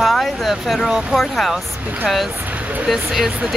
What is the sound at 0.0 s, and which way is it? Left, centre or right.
Speech, centre.